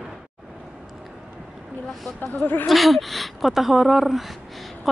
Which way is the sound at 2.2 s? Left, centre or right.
Left.